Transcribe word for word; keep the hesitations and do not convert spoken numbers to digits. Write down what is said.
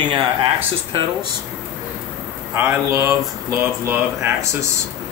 Uh, Axis pedals. I love, love, love Axis.